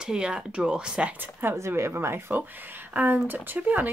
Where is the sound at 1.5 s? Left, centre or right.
Right.